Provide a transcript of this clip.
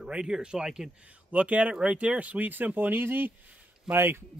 Right here, so I can look at it right there. Sweet, simple, and easy. My